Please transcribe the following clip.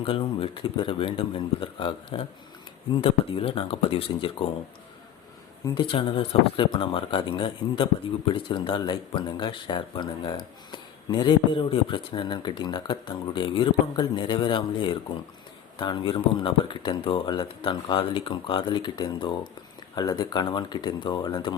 நீங்களும் வெற்றி பெற வேண்டும் என்பதற்காக இந்த பதிவில் நாங்கள் பதிவு செஞ்சுருக்கோம். இந்த சேனலை சப்ஸ்கிரைப் பண்ண மறக்காதீங்க. இந்த பதிவு பிடிச்சிருந்தால் லைக் பண்ணுங்கள், ஷேர் பண்ணுங்கள். நிறைய பேருடைய பிரச்சனை என்னன்னு கேட்டிங்கனாக்கா, தங்களுடைய விருப்பங்கள் நிறைவேறாமலே இருக்கும். தான் விரும்பும் நபர்கிட்டேருந்தோ அல்லது தான் காதலிக்கும் காதலிக்கிட்டேருந்தோ அல்லது கணவன் கிட்டேருந்தோ அல்லது